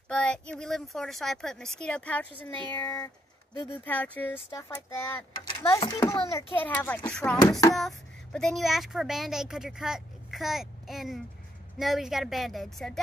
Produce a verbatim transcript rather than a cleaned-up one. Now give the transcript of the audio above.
But you know, we live in Florida, so I put mosquito pouches in there, boo-boo pouches, stuff like that. Most people in their kit have like trauma stuff, but then you ask for a Band-Aid because you're cut, cut, and nobody's got a Band-Aid. So.